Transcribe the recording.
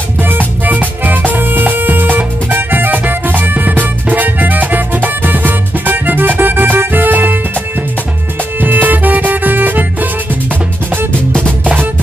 (no speech)